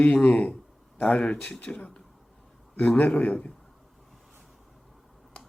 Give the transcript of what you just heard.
의인이 나를 칠지라도 은혜로 여긴다.